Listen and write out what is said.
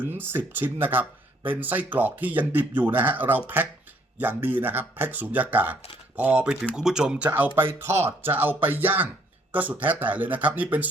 10 ชิ้นนะครับ เป็นไส้กรอกที่ยังดิบอยู่นะฮะเราแพ็คอย่างดีนะครับ แพ็คสูญญากาศ พอไปถึงคุณผู้ชมจะเอาไปทอดจะเอาไปย่าง ก็สุดแท้แต่เลยนะครับ นี่เป็น